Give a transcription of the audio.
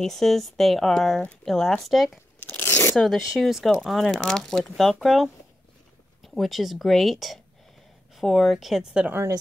Laces, they are elastic. So the shoes go on and off with Velcro, which is great for kids that aren't as